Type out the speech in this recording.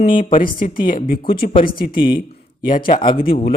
भिक्खूची परिस्थिती याच्या अगदी उलट.